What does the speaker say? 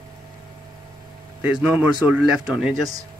There's no more solder left on it. Just